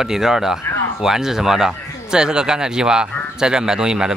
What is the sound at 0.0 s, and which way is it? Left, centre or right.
Speech, centre.